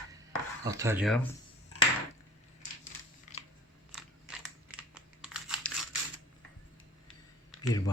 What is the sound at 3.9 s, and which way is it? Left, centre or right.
Crumpling, centre.